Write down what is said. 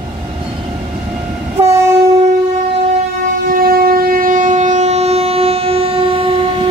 (no speech)